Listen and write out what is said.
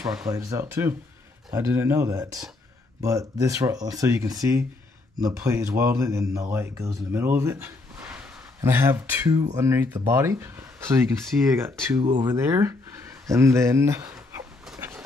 Rock light is out too. I didn't know that. But this, so you can see the plate is welded and the light goes in the middle of it. And I have two underneath the body. So you can see I got two over there. And then